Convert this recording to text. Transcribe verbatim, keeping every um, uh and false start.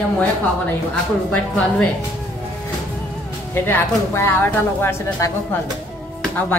ময়ে খুৱাব লাগিব। আকৌ ৰূপাইত খোৱালোৱে, সেইটোৱে। আকৌ ৰূপাই আৰু এটা লগৰ আছিলে, তাকো খোৱালো। আৰু।